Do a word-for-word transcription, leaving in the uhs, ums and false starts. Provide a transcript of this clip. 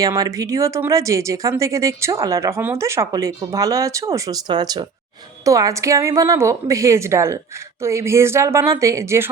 আমার ভিডিও তোমরা যে যেখান থেকে দেখছো, আল্লাহর রহমতে সকলেই খুব ভালো আছো ও সুস্থ আছো। তো আজকে আমি বানাবো ভেজ ডাল। তো এই ভেজ ডাল বানাতে যে